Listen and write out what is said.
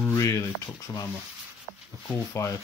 Really took some hammer. The Coolfire.